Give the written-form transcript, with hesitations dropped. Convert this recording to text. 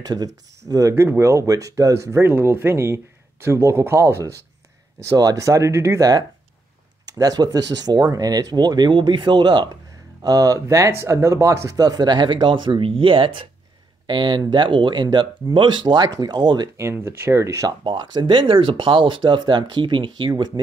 To the Goodwill, which does very little, if any, to local causes. And so I decided to do that. That's what this is for, and it will be filled up. That's another box of stuff that I haven't gone through yet, and that will end up most likely all of it in the charity shop box. And then there's a pile of stuff that I'm keeping here with me.